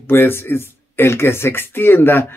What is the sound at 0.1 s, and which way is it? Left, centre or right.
Speech, left.